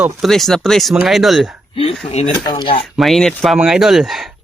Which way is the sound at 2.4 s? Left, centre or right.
Left.